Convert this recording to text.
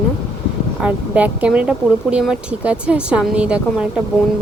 না। আর ব্যাক ক্যামেরাটা পুরোপুরি আমার ঠিক আছে। আর সামনেই দেখো আমার একটা বোন।